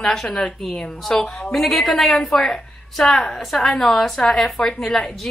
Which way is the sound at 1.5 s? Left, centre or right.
Centre.